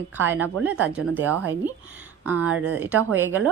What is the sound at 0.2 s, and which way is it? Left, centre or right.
Speech, centre.